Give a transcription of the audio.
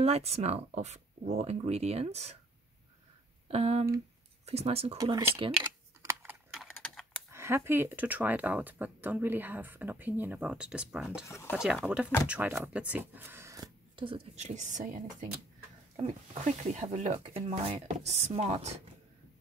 Light smell of raw ingredients. Feels nice and cool on the skin. Happy to try it out, but don't really have an opinion about this brand. But yeah, I will definitely try it out. Let's see. Does it actually say anything? Let me quickly have a look in my smart.